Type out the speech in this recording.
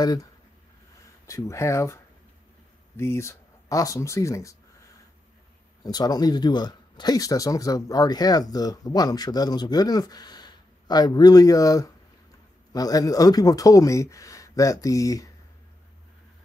To have these awesome seasonings. And so I don't need to do a taste test on them because I've already had the one. I'm sure the other ones are good. And if I really, and other people have told me that the